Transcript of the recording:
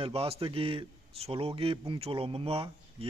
ꯕꯁꯇꯒꯤ ꯁꯣꯂꯣꯒꯤ ꯄꯨꯡ ꯆꯣꯂꯣꯝ ꯑꯃ꯫